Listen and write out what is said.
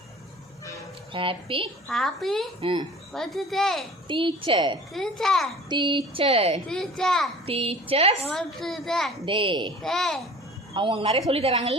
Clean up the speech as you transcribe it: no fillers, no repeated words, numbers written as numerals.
Happy Happy birthday. Teacher. Teacher. Teacher. Teacher. Teachers Day. Day. அவங்க நிறைய சொல்லி தராங்கல்ல.